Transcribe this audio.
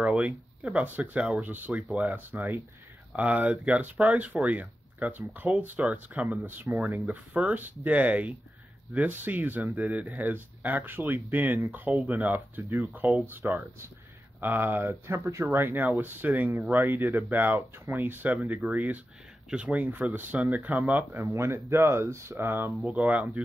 Early. Got about 6 hours of sleep last night. Got a surprise for you. Got some cold starts coming this morning. The first day this season that it has actually been cold enough to do cold starts. Temperature right now is sitting right at about 27 degrees. Just waiting for the sun to come up, and when it does, we'll go out and do